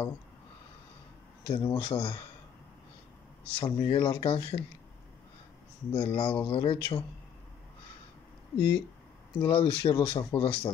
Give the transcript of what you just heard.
Tenemos a San Miguel Arcángel del lado derecho y del lado izquierdo San Judas Tadeo.